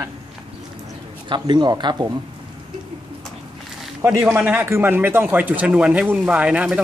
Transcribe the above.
ครับดึงออกครับผม ข้อดีของมันนะฮะคือมันไม่ต้องคอยจุดชนวนให้วุ่นวายนะไม่ต้อง